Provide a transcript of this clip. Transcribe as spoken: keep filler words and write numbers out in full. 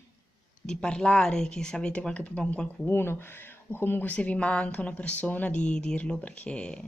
di parlare, che se avete qualche problema con qualcuno o comunque se vi manca una persona di dirlo, perché.